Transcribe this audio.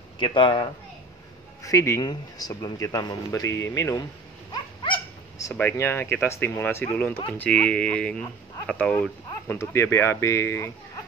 Kita feeding, sebelum kita memberi minum, sebaiknya kita stimulasi dulu untuk kencing atau untuk dia BAB.